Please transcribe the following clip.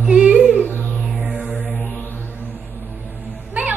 Mấy ông.